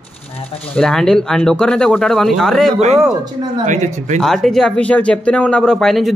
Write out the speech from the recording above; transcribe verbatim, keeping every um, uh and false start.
ఇలా handle and ఒకరినైతే కొట్టాడు one. అరే bro, RTG official చెప్తూనే ఉన్నా బ్రో, పైనుంచి.